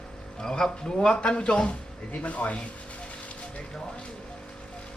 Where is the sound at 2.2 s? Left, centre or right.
Left.